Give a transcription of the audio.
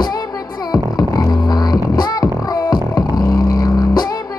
Play pretend.